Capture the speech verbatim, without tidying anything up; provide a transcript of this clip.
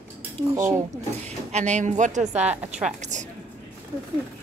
Cool. And then what does that attract? The fish.